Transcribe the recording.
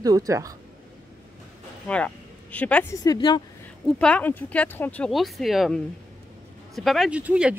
De hauteur. Voilà. Je sais pas si c'est bien ou pas. En tout cas, 30 €, c'est pas mal du tout. Il y a du